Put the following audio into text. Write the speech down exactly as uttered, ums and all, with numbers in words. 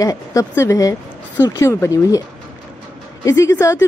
है, तब से वह सुर्खियों में बनी हुई है। इसी के साथ।